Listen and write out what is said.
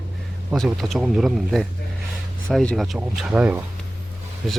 어제부터 조금 늘었는데 사이즈가 조금 작아요. 그래서.